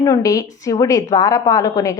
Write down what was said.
నుండి శివుడి ద్వారపాలకునిగా.